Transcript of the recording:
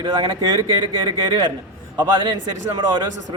20 അങ്ങനെ കയറി കയറി കയറി കയറി വരണം. അപ്പോൾ അതിനനുസരിച്ച് നമ്മൾ ഓരോ ശുശ്രൂഷ.